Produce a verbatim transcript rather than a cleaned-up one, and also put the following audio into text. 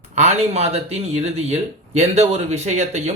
ஆனி மாதத்தின் இறுதியில் எந்த ஒரு விஷயத்தையும்.